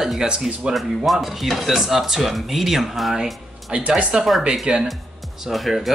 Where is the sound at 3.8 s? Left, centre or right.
Right.